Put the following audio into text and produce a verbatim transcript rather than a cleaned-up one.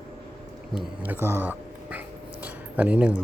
นี่แล้วก็ อันนี้หนึ่ง